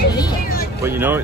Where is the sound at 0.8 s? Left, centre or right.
Centre.